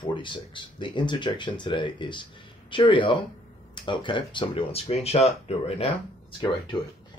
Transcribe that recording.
46. The interjection today is cheerio. Okay, somebody wants a screenshot, do it right now. Let's get right to it.